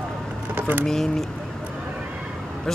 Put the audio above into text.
For me, there's